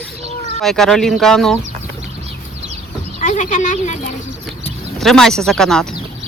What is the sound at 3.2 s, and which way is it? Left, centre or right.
Speech, left.